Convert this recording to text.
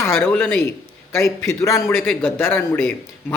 हरवलं नाही काही फितुरांमुळे, काही गद्दारांमुळे.